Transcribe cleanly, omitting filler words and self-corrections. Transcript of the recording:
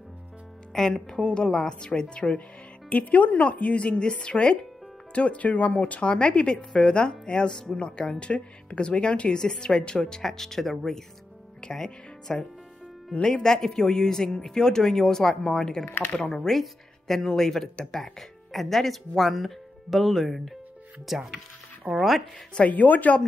and pull the last thread through. If you're not using this thread, do it through one more time, maybe a bit further. Ours we're not going to, because we're going to use this thread to attach to the wreath. Okay, so leave that if you're doing yours like mine, you're going to pop it on a wreath, then leave it at the back. And that is one balloon done. All right, so your job